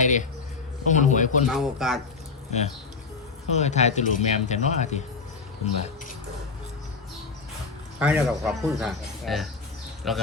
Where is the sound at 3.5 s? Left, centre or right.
Left.